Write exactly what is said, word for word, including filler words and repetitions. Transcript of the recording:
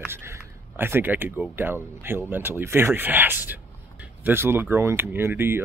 I think I could go downhill mentally very fast. This little growing community.